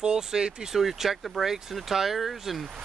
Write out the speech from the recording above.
Full safety, so we've checked the brakes and the tires and